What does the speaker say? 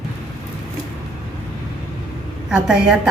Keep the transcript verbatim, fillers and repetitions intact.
आता या.